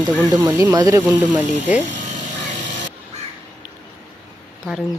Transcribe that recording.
இந்த குண்டு மல்லி மதுரை குண்டு மல்லி இது பாருங்க.